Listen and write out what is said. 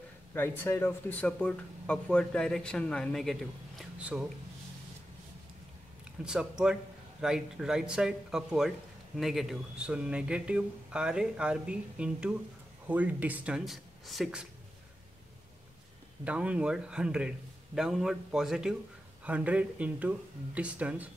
Right side of the support upward direction negative. So it's upward, right side upward negative. So negative RA RB into whole distance 6, downward 100, downward positive 100 into distance.